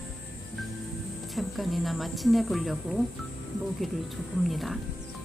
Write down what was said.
잠깐이나마 친해보려고 먹이를 줘봅니다.